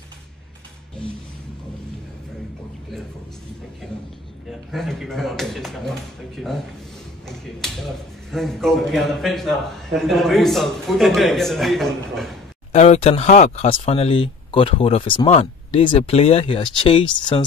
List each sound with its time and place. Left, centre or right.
3.8 s a man's voice: centre
12.7 s speech: left